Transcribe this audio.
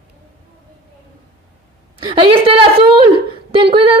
¡Ahí está el azul! ¡Ten cuidado!